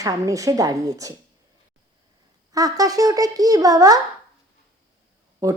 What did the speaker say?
সামনে এসে দাঁড়িয়েছে। আকাশে ওটা কি বাবা?